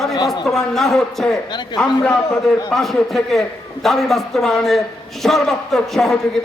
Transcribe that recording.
দাবি বাস্তবায়ন না হচ্ছে, আমরা আপনাদের পাশে থেকে দাবি বাস্তবায়নে সর্বাত্মক সহযোগিতা।